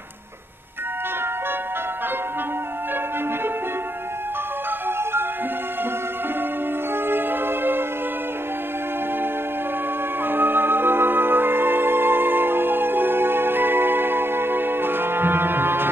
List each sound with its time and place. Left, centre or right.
7.1 s music: right
10.2 s music: right